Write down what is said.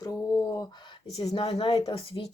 про, знаєте, освічення.